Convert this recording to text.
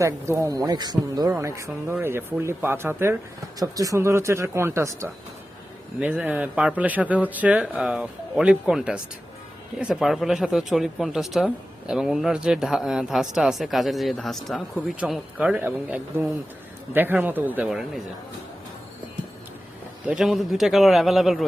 একদম অনেক সুন্দর, অনেক সুন্দর। এই যে ফুললি 5 হাতের, সবচেয়ে সুন্দর হচ্ছে এটার কন্ট্রাস্টটা, পার্পলের সাথে হচ্ছে অলিভ কন্ট্রাস্ট, ঠিক আছে? পার্পলের সাথে হচ্ছে অলিভ কন্ট্রাস্টটা, এবং ওনার যে ধাঁচটা আছে, কাজের যে ধাঁচটা খুবই চমৎকার এবং একদম দেখার মতো বলতে পারেন। এই যে, তো এটার মধ্যে দুইটা কালার অ্যাভেলেবেল।